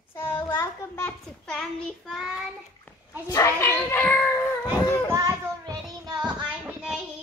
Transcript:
So welcome back to Family Fun. As you guys already know, I'm Janae.